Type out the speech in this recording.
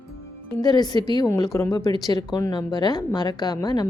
இந்த ரெசிபி உங்களுக்கு ரொம்ப பிடிச்சிருக்கும்னு நம்புகிறேன். மறக்காமல் நம்ம